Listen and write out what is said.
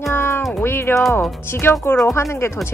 그냥 오히려 직역으로 하는 게 더.